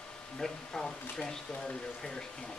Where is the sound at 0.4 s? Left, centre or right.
Centre.